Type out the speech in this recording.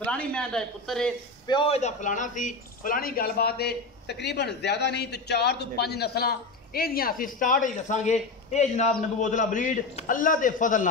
فلانی مینہہ دا ایہہ پتر اے، پیو ایہدا فلانا سی، فلانی گل بات اے۔ تقریباً زیادہ نہیں تے چار توں پنج نسلاں ایہدیاں اسیں سٹارٹ ہی دساں گے۔ ایہہ جناب نبوت والا بریڈ اللہ دے فضل نال۔